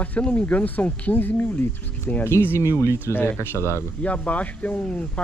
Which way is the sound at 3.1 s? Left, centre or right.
Left.